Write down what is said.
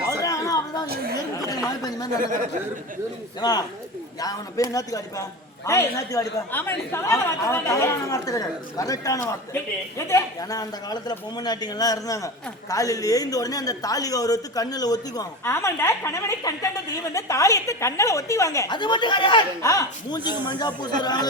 சொல்றாங்கன்னா அப்படிதான் எறும்பு சுத்துற மழை பெஞ்ச மாதிரி நடந்துக்கிறான். ஏம்மா, நான் அவனை போய் என்னத்துக்கு அடிப்பேன்? அவனை என்னத்துக்கு அடிப்பேன்? ஆமா, இது தவறான வார்த்தை தான்டா. அவன் தவறான வார்த்தை கிடையாது, கரெக்டான வார்த்தை. எது? ஏன்னா அந்த காலத்துல பொம்மை நாட்டிங்கெல்லாம் இருந்தாங்க. காலையில எழுந்த உடனே அந்த தாலி கௌரவத்து கண்ணுல ஒத்திக்குவாங்க. ஆமாண்டா, கணவனை கண் கண்ட தெய்வம் வந்து தாலியத்து கண்ணால ஒத்திவாங்க. அது மட்டும் கிடையாது, ஆ. மூஞ்சிக்கு மஞ்சா பூசுறாங்க.